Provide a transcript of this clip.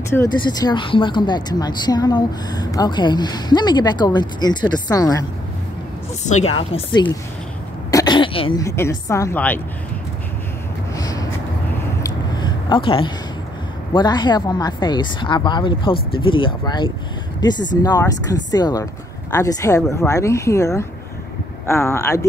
This is Tara. Welcome back to my channel. Okay, let me get back over into the sun so y'all can see in the sunlight. Okay, what I have on my face, I've already posted the video, right? This is NARS concealer. I just have it right in here. I